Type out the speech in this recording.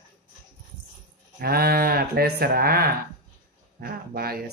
అట్లా వేస్తారా? బాగా.